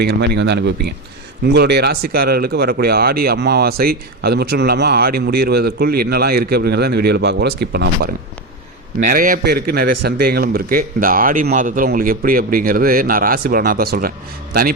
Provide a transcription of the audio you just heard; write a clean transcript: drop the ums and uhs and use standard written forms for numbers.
அப்படிங்கிற மாதிரி நீங்கள் வந்து அனுபவிப்பீங்க. உங்களுடைய ராசிக்காரர்களுக்கு வரக்கூடிய ஆடி அமாவாசை, அது மட்டும் இல்லாமல் ஆடி முடிகிறதற்குள் என்னெல்லாம் இருக்குது அப்படிங்கிறத இந்த வீடியோவில் பார்க்க போகிறோம். ஸ்கிப் பண்ணாமல் பாருங்கள். நிறைய பேருக்கு நிறைய சந்தேகங்களும் இருக்குது. இந்த ஆடி மாதத்தில் உங்களுக்கு எப்படி அப்படிங்கிறது நான் ராசி பலனாக தான் சொல்கிறேன். தனி.